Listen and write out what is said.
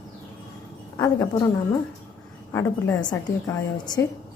அதுக்கப்புறம் நாம் அடுப்பில் சட்டியை காய வச்சு.